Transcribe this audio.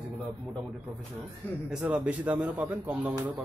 যেগুলো মোটামুটি প্রফেশনাল। এছাড়া বেশি দামেরও পাবেন, কম দামেরও পাবেন।